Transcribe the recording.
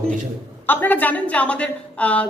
হিসেবে? আপনারা জানেন যে আমাদের